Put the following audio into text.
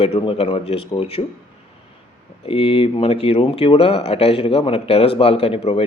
బెడ్రూమ్గా convert చేసుకోవచ్చు. ఈ మనకి రూమ్కి కూడా అటాచ్డ్గా మనకు terrace balcony provide.